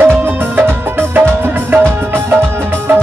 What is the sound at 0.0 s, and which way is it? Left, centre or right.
Music, right.